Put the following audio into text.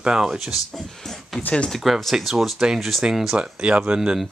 About it just, he tends to gravitate towards dangerous things like the oven and.